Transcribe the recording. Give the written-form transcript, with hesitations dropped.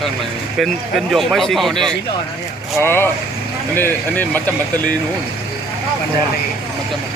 เป็นหยกไหมสี ขาวๆนี่ อ๋อ อันนี้มันจะมันตะลีนู้น มันจะ มันจะ